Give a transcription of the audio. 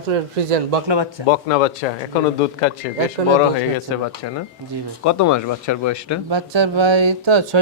আপনার ফ্রিজিয়ান বকনা বাচ্চা। বকনা বাচ্চা, এখনো দুধ খাচ্ছে, বেশ বড় হয়ে গেছে বাচ্চা না? জি ভাই। কত মাস বাচ্চার বয়সটা? বাচ্চার ভাই তো 6।